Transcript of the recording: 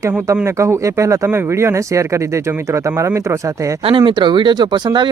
કે હું તમને કહું એ પહેલા તમે વિડીયોને શેર કરી દેજો મિત્રો તમારા મિત્રો સાથે. અને મિત્રો, વિડીયો જો પસંદ આવ્યો.